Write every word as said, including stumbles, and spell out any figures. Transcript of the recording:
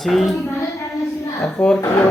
তারপর কি?